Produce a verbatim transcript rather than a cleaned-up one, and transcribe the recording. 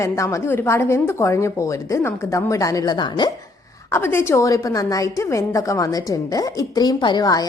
വെന്താൽ മതി, ഒരുപാട് വെന്ത് കുഴഞ്ഞു പോകരുത്, നമുക്ക് ദമ്മിടാനുള്ളതാണ്. അപ്പോൾ ഇതേ ചോറ് ഇപ്പം നന്നായിട്ട് വെന്തൊക്കെ വന്നിട്ടുണ്ട്. ഇത്രയും പരുവായ.